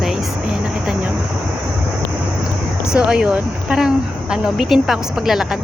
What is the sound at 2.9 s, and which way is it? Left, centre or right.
Speech, centre.